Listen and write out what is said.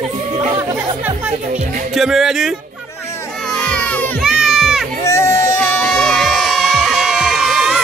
Kimmy ready? Yeah!